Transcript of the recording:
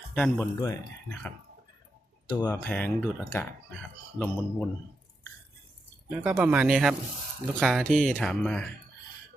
ด้านบนด้วยนะครับ ตัวแผงดูดอากาศนะครับ ลมวนๆแล้วก็ประมาณนี้ครับ ลูกค้าที่ถามมา